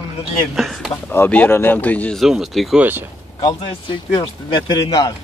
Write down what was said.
Në lidhje si ta. A bjera ne jam të inqizu, mos të i kuqe. Kallzoj se ky është veterinar.